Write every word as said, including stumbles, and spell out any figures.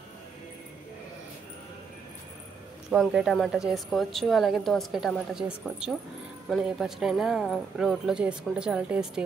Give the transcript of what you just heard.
వంకాయ టమాటా చేసుకోవచ్చు, అలాగే దోసకాయ టమాటా చేసుకోవచ్చు. మనం ఏ పచ్చడైనా రోట్లో చేసుకుంటే చాలా టేస్టీ.